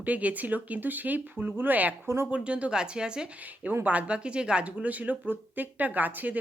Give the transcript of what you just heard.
ফুটে গেছিলো, কিন্তু সেই ফুলগুলো এখনও পর্যন্ত গাছে আছে। এবং বাদবাকি যে গাছগুলো ছিল প্রত্যেকটা গাছে।